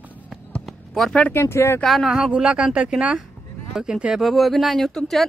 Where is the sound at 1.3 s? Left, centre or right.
Left.